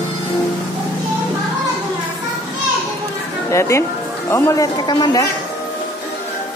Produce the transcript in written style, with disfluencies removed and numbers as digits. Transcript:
Liatin. Oh, mau lihat Kakak Manda?